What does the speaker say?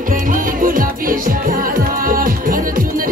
गुलाबी शरारा.